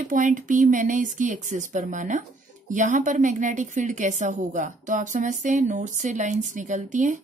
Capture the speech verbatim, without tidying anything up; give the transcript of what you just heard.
Point P मैंने इसकी axis पर माना, यहाँ पर मैग्नेटिक फील्ड कैसा होगा तो आप समझते हैं नॉर्थ से लाइंस निकलती हैं।